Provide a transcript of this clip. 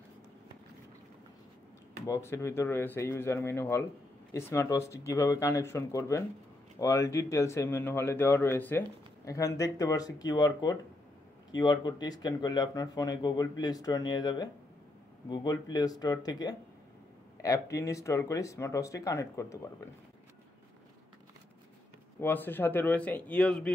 বক্সের ভিতর রয়েছে user manual, smart ওয়াচটি কীভাবে কানেকশন করবেন অল ডিটেলস এই ম্যানুয়ালে দেওয়া রয়েছে। এখানে দেখতে পাচ্ছি QR code. QR কোডটি স্ক্যান করলে আপনার ফোনে Google play store নিয়ে যাবে। Google play store থেকে অ্যাপটি ইনস্টল করে স্মার্ট ওয়াচটি কানেক্ট করতে পারবেন। ওয়াচের সাথে রয়েছে ইউএসবি।